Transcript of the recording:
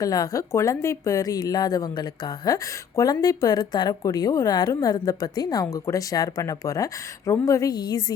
குழந்தை பேறு இல்லாதவங்களுக்காக குழந்தை பேறு தரக்கூடிய ஒரு அருமருந்தை பற்றி நான் உங்கள் கூட ஷேர் பண்ண போகிறேன். ரொம்பவே ஈஸி.